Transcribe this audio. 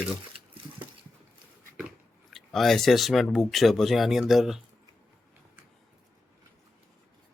આ assessment book છે. પછી આની અંદર.